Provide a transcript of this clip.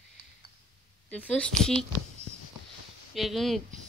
The first trick, we are going to